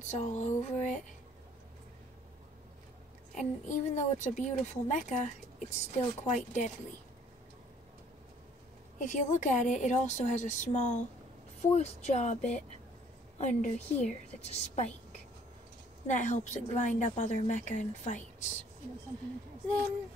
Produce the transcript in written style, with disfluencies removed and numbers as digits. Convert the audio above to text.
It's all over it. And even though it's a beautiful mecha, it's still quite deadly. If you look at it, it also has a small fourth jaw bit under here that's a spike. That helps it grind up other mecha in fights. Then